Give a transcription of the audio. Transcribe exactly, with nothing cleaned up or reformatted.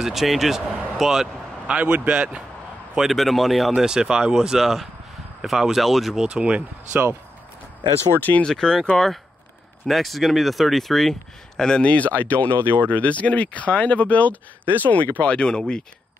It changes, but I would bet quite a bit of money on this if I was uh, if I was eligible to win. So S fourteen is the current car. Next is gonna be the thirty-three, and then these, I don't know the order. This is gonna be kind of a build. This one we could probably do in a week.